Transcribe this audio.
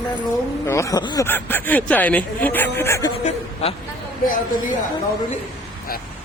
นั่งลง ใช่นี่ ฮะ ไม่เอาตัวนี้อ่ะลองดูดิ